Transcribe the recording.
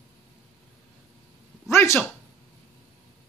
Rachel!